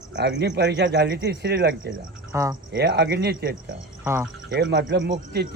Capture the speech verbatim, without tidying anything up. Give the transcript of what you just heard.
अग्निपरीक्षा झाली ती श्रीलंकेला. हा. हे अग्नितीर्थ. हा. हे मतलब मुक्ती.